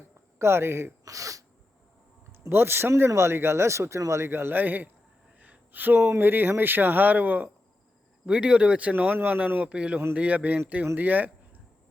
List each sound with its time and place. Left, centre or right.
0.3 s speech: right
1.0 s sneeze: right
2.3 s speech: right
4.3 s speech: right
5.4 s a sound: right
6.1 s speech: right
9.6 s speech: centre